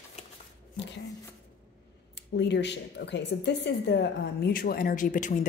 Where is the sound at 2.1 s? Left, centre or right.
Left.